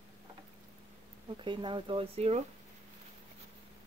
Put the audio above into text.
Okay, now it's all zero.